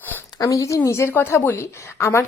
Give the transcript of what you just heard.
আমি যদি নিজের কথা বলি, আমার।